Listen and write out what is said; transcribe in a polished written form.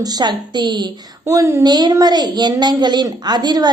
சக்தி உன் நேர்மறை எண்ணங்களின் அதிர்வ.